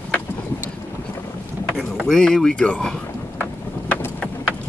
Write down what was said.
And away we go.